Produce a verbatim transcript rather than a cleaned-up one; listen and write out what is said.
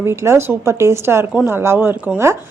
வீட்டில் சூப்பர் டேஸ்ட்டாக இருக்கும், நல்லாவும் இருக்குங்க.